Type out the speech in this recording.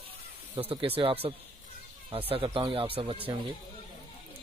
दोस्तों कैसे हो आप सब? आशा करता हूँ कि आप सब अच्छे होंगे।